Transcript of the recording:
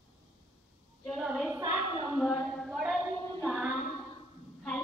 ચલો હવે 7 નંબર, બળદનું નામ. ખાલી.